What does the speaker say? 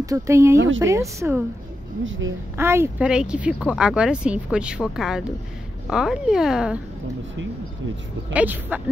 Tu tem aí o preço? Vamos ver. Ai, peraí que ficou. Agora sim, ficou desfocado. Olha! Como assim? É desfocado?